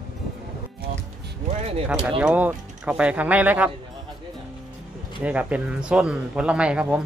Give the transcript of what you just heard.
ครับ ก็เดี๋ยวเข้าไปข้างในเลยครับ นี่ก็เป็นโซนผลไม้ครับผม